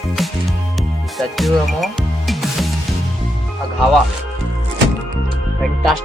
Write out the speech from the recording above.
ఈ ఖర్జూరము, ఆ గావా.